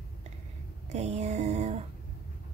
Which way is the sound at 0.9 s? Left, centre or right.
Right.